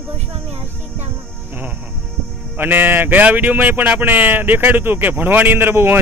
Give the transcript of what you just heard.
ગોસ્વામી હર્ષિતામાં. હા. અને ગયા વિડીયોમાં પણ આપણે દેખાડ્યું હતું કે ભણવાની અંદર બહુ.